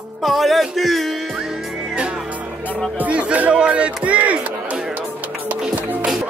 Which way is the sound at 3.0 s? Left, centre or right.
Right.